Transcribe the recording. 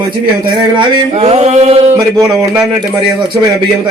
మంచి బియ్యం తయారైనావి. మరి బోనం ఉండాలంటే మరి స్వచ్ఛమైన బియ్యం.